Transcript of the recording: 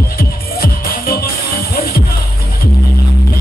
Anoman.